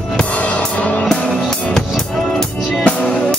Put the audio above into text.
是你受伤的借口。